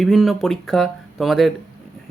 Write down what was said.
বিভিন্ন পরীক্ষা তোমাদের।